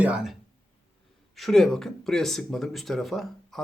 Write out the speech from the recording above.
Yani. Şuraya bakın. Buraya sıkmadım üst tarafa.